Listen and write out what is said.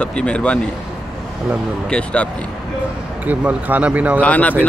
सबकी मेहरबानी है। अल्हम्दुलिल्लाह। के स्टाफ की। कि मतलब खाना पीना वगैरह? खाना पीना।